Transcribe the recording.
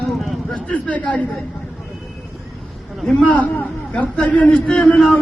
ಪ್ರಶ್ನಿಸಬೇಕಾಗಿದೆ. ನಿಮ್ಮ ಕರ್ತವ್ಯ ನಿಷ್ಠೆಯನ್ನು ನಾವು.